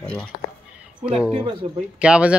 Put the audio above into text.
Full active है सब भाई। क्या वजन?